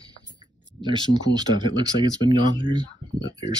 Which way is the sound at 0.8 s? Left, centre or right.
Centre.